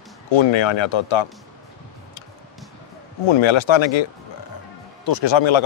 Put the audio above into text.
Kunnian. Ja mun mielestä ainakin tuskin Samilla.